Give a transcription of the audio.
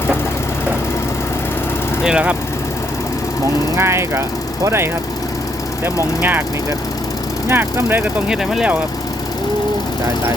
นี่แหละครับ มองง่ายก็พอได้ครับ แต่มองยากนี่ก็ ยากทำไดก็ต้องเฮ็ดให้มันแล้วครับโอ้ตายตาย